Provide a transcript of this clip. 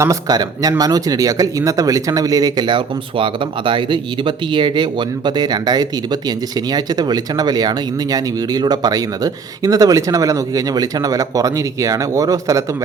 നമസ്കാരം, ഞാൻ മനോജ് നെടിയാക്കൽ. ഇന്നത്തെ വെളിച്ചെണ്ണ വിലയിലേക്ക് എല്ലാവർക്കും സ്വാഗതം. അതായത് 27/9/2025 ശനിയാഴ്ചത്തെ വെളിച്ചെണ്ണ വിലയാണ് ഇന്ന് ഞാൻ ഈ വീഡിയോയിലൂടെ പറയുന്നത്. ഇന്നത്തെ വെളിച്ചെണ്ണ വില നോക്കിക്കഴിഞ്ഞാൽ വെളിച്ചെണ്ണ വില കുറഞ്ഞിരിക്കുകയാണ്. ഓരോ സ്ഥലത്തും.